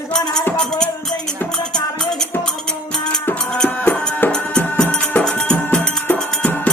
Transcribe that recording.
నాలుక పోయేదంటే ఇంటి ముందు తాళం వేసి పోకపోవునా.